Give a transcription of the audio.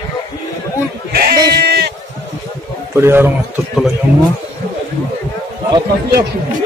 15. 1,5 aytib turibdilar ekan buni.